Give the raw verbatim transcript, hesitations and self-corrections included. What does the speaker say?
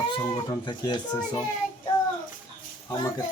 সংগঠন থেকে এসছে সব আমাকে।